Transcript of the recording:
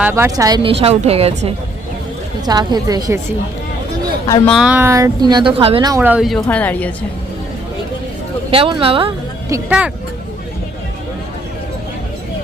আবার চায়ের নেশা উঠে গেছে, চা খেতে এসেছি। আর মা আর টিনা তো খাবে না, ওরা ওই যে ওখানে দাঁড়িয়েছে। কেমন বাবা, ঠিকঠাক?